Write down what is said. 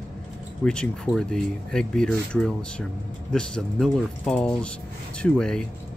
Reaching for the Eggbeater drill. This is a Miller Falls 2A.